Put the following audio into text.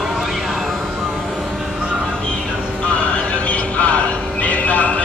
Le Mistral.